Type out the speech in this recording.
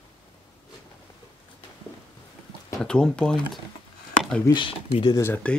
At one point, I wish we did this at